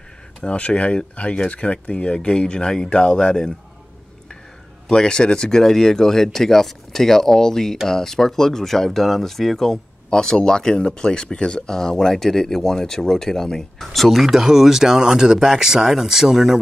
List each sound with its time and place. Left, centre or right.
0.4 s speech: left
4.8 s speech: centre